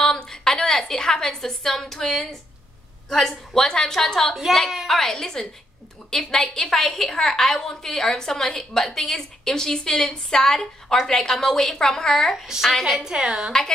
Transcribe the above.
I know that it happens to some twins. Because one time Chantal, like, all right, listen. If I hit her, I won't feel it. Or if someone hit, but the thing is, if she's feeling sad, or if like I'm away from her, she can tell. I can.